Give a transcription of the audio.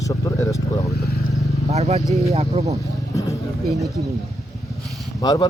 সত্বর arrest করা হবে তাকে। বারবার যে এই আক্রমণ, এই নিয়ে কি বলবেন? বারবার।